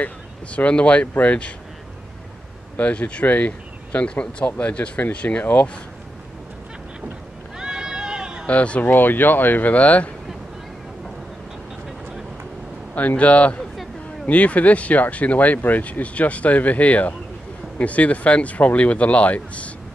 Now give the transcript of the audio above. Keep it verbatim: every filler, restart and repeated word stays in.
So we're on the White Bridge. There's your tree. Gentleman at the top there just finishing it off. There's the Royal Yacht over there. And uh, new for this year actually in the Weight Bridge is just over here. You can see the fence probably with the lights.